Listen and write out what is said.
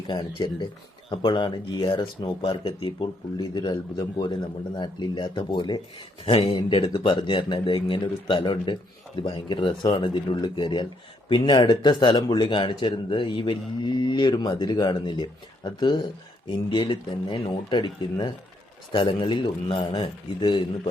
കാണിച്ചിട്ടുണ്ട്. അപ്പോഴാണ് GRS snow park എത്തിയപ്പോൾ പുള്ളി ഇതൊരു അത്ഭുതം പോലെ, നമ്മുടെ നാട്ടിലില്ലാത്ത പോലെ എന്റെ അടുത്ത് പറഞ്ഞു തരണത്, ഇങ്ങനെ ഒരു സ്ഥലമുണ്ട്, ഇത് ഭയങ്കര രസമാണ് ഇതിന്റെ ഉള്ളിൽ കയറിയാൽ. പിന്നെ അടുത്ത സ്ഥലം പുള്ളി കാണിച്ചു തരുന്നത് ഈ വലിയൊരു മതിൽ കാണുന്നില്ലേ, അത് ഇന്ത്യയിൽ തന്നെ നോട്ടടിക്കുന്ന സ്ഥലങ്ങളിൽ ഒന്നാണ് ഇത് എന്ന്.